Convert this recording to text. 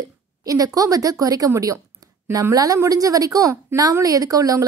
இந்த கோபத்தை குறைக்க முடியும். நம்மளால முடிஞ்ச வரைக்கும் நாமளும் எதுக்க உள்ளவங்களை.